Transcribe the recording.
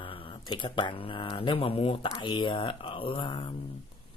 Thì các bạn nếu mà mua tại ở.